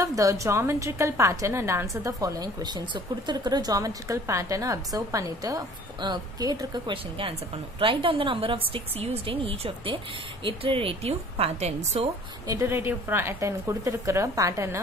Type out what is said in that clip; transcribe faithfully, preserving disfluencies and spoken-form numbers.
The geometrical pattern and answer the following question. So கொடுத்துருக்கிற geometrical pattern observe பண்ணிட்டு கேட்டிருக்க கொஷனுக்கு answer பண்ணும். Write down the number of sticks used in each of the iterative pattern. So iterative pattern கொடுத்துருக்கிற பேட்டர்னை.